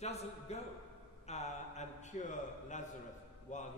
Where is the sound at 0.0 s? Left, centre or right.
Centre.